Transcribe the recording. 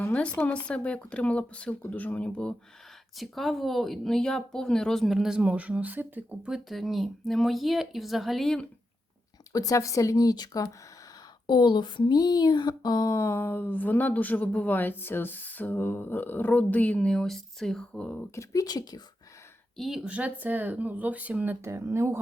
Нанесла на себе, як отримала посилку, дуже мені було цікаво. Ну, я повний розмір не зможу носити, купити, ні, не моє. І взагалі оця вся лінійка All of Me, вона дуже вибивається з родини ось цих кирпичиків. І вже це, ну, зовсім не те, не.